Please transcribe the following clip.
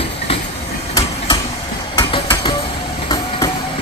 (no speech)